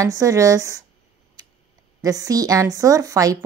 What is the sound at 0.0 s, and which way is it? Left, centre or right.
Speech, right.